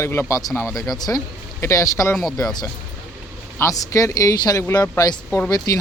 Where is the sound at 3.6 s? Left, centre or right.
Left.